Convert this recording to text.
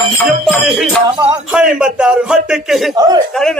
எப்படி 56 நாட்டுக்கு.